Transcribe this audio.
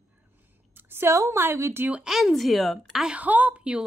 So my video ends here. I hope you